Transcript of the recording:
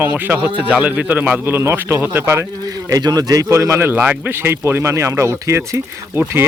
সমস্যা হচ্ছে জালের ভিতরে মাছগুলো নষ্ট হতে পারে, এই জন্য যেই পরিমাণে লাগবে সেই পরিমাণে আমরা উঠিয়েছি, উঠিয়ে।